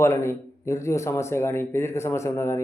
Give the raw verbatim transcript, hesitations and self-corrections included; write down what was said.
వాళ్ళని నిరుద్యోగ సమస్య కానీ, పేదరిక సమస్య ఉన్నా కానీ.